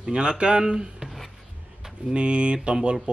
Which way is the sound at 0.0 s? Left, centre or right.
Centre.